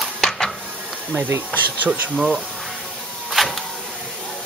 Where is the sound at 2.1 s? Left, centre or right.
Centre.